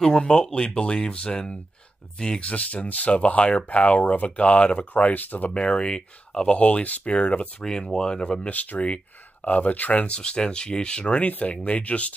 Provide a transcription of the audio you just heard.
Who remotely believes in the existence of a higher power, of a God, of a Christ, of a Mary, of a Holy Spirit, of a three-in-one, of a mystery, of a transubstantiation, or anything. They just